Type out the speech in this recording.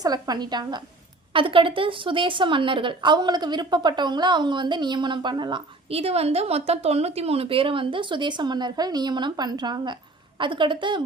Select பண்ணிட்டாங்க. அதுக்கடுத்து சுதேச மன்னர்கள், அவங்களுக்கு விருப்பப்பட்டவங்கள அவங்க வந்து நியமனம் பண்ணலாம். இது வந்து மொத்தம் 93 பேரை வந்து சுதேச மன்னர்கள் நியமனம் பண்ணுறாங்க. அதுக்கடுத்து